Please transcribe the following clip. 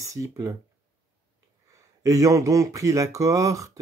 Disciples. Ayant donc pris la cohorte